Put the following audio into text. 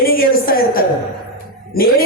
ನೇಣಿಗೇರಿಸ್ತಾ ಇರ್ತಾರೆ. ನೇಣಿ.